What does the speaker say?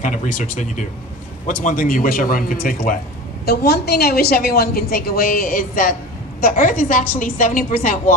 Kind of research that you do. What's one thing you wish everyone could take away? The one thing I wish everyone can take away is that the Earth is actually 70% water.